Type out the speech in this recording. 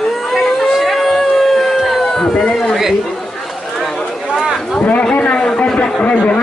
HP-ne nang ndi? Pokoknya nang komplek rombongan.